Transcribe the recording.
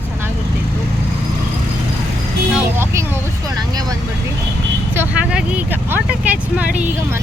ಚೆನ್ನಾಗಿರ್ತಿತ್ತು. ನಾವು ವಾಕಿಂಗ್ ಮುಗಿಸ್ಕೊಂಡು ಹಂಗೆ ಬಂದ್ಬಿಟ್ವಿ. ಸೊ ಹಾಗಾಗಿ ಈಗ ಆಟೋ ಕ್ಯಾಚ್ ಮಾಡಿ ಈಗ ಮನೆ.